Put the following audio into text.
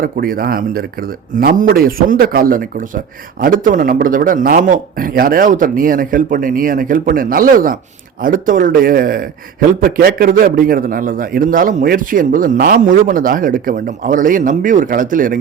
கூடியதாக அமைந்திருக்கிறது. நம்முடைய சொந்த காலில் நிற்கணும் சார். அடுத்தவனை நம்புறதை விட நாமும் யாரையாவது ஒருத்தர் நீ எனக்கு ஹெல்ப் பண்ணு, நீ எனக்கு ஹெல்ப் பண்ணு, நல்லது தான். அடுத்தவருடைய ஹெல்ப்பை கேட்கறது அப்படிங்கிறது நல்லது தான். இருந்தாலும் முயற்சி என்பது நாம் முழுமனதாக எடுக்க வேண்டும். அவர்களையும் நம்பி ஒரு களத்தில் இறங்கி.